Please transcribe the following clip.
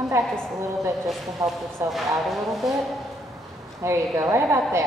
Come back just a little bit just to help yourself out a little bit. There you go, right about there.